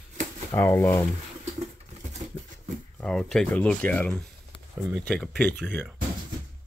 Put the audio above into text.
I'll take a look at them. Let me take a picture here.